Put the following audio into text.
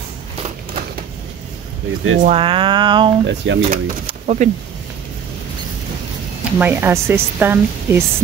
Look at this. Wow. That's yummy, yummy. Open. My assistant is